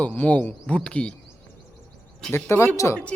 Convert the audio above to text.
মৌ ভুটকি দেখতে পাচ্ছ?